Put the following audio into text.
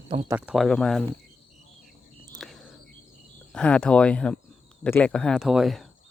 ต้องตักทอยประมาณ 5 ทอยครับแรกๆก็5 ทอย